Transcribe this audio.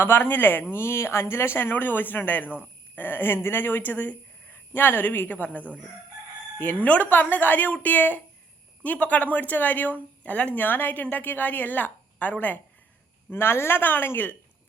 പറഞ്ഞില്ലേ, നീ 5 ലക്ഷം എന്നോട് ചോദിച്ചിട്ടുണ്ടായിരുന്നു. എന്തിനാ ചോദിച്ചത്? ഞാനൊരു വീട്ടിൽ പറഞ്ഞതുകൊണ്ട്. എന്നോട് പറഞ്ഞ കാര്യം കുട്ടിയെ, നീ ഇപ്പോൾ കടം മേടിച്ച കാര്യം അല്ലാണ്ട് ഞാനായിട്ട് ഉണ്ടാക്കിയ കാര്യമല്ല. അരുണേ, നല്ലതാണെങ്കിൽ.